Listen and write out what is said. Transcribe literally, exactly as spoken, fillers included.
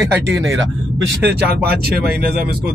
हट ही नहीं रहा। पिछले चार पाँच छह महीने से हम इसको।